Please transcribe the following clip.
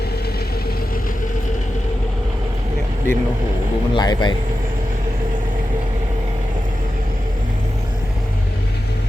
เนี่ยดินโอ้โหดูมันไหลไป